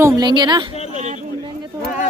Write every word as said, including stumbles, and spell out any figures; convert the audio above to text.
Room लेंगे ना।